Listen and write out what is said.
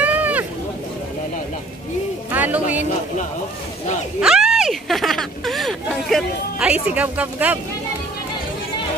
Halloween. Ay! Ang cute. Ay, si Gab Gab Gab.